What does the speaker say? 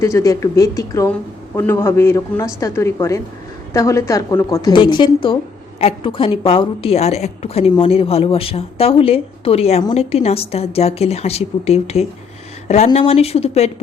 যদি একটু ব্যতিক্রম অন্যভাবে এরকম নাস্তা তৈরি করেন তাহলে তার কোনো কথা। দেখলেন তো, একটুখানি পাউরুটি আর একটুখানি মনের ভালোবাসা, তাহলে তৈরি এমন একটি নাস্তা যা খেলে হাসি ফুটে ওঠে। রান্না মানে শুধু পেট।